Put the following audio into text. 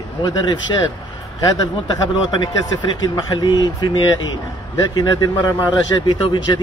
مدرب شاب قاد المنتخب الوطني كاس افريقيا المحلي في النهائي، لكن هذه المرة مع الرجاء بثوب جديد.